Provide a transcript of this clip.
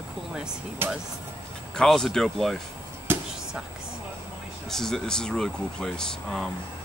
Coolness he was. Kyle's a dope life. Which sucks. This is a really cool place.